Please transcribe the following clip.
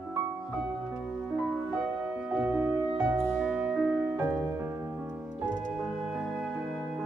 (no speech)